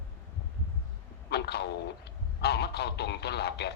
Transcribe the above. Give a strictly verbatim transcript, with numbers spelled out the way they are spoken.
มันเข้าอ้าวมันเข้าตรงต้นหลาแปด